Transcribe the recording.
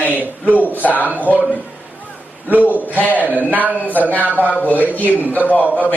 ลูกสามคน ลูกแท้น่ะนั่งสง่าผ่าเผยยิ้มกับพ่อกับแม่